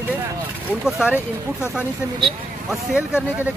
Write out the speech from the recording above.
उनको सारे इनपुट्स आसानी से मिले और सेल करने के लिए।